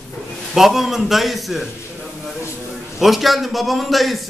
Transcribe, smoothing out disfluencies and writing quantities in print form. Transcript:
Babamın dayısı. Hoş geldin babamın dayısı.